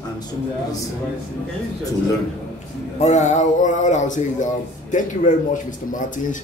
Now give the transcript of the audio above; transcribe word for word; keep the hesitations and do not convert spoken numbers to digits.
And so easy to learn. All right, all, all I'll say is um, thank you very much, Mister Martins.